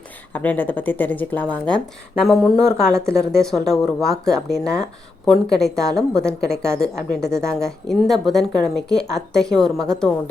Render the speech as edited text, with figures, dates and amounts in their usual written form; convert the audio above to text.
அப்படின்றத பற்றி தெரிஞ்சுக்கலாம் வாங்க. நம்ம முன்னோர் காலத்திலிருந்தே சொல்கிற ஒரு வாக்கு அப்படின்னா, பொன் கிடைத்தாலும் புதன் கிடைக்காது அப்படின்றது தாங்க. இந்த புதன்கிழமைக்கு அத்தகைய ஒரு மகத்துவம் உண்டு.